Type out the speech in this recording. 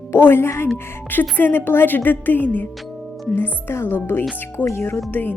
Поглянь, чи це не плач дитини? Не стало близької родини.